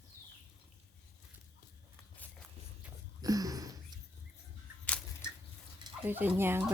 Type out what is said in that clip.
ก็จะย่างไป